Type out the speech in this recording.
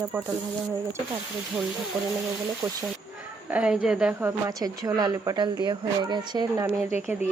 পটল ভাজা হয়ে গেছে, তারপরে ঝোলটা করে নেবো বলে কষিয়ে। এই যে দেখো মাছের ঝোল আলু পটল দিয়ে হয়ে গেছে, নামিয়ে রেখে দিয়ে।